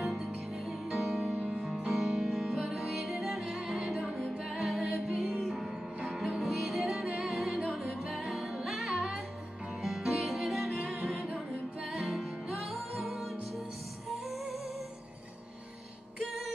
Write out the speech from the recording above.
The came. But we didn't end on a bad beat. No, we didn't end on a bad lie. We didn't end on a bad note. Just said good.